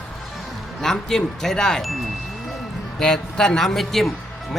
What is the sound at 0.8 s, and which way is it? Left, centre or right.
Speech, centre.